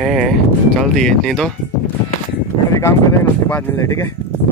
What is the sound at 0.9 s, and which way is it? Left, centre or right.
Speech, centre.